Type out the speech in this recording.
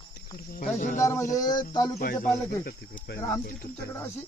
तहसीलदार म्हणजे तालुक्याचे पालक आहेत. तर आमची तुमच्याकडे अशी.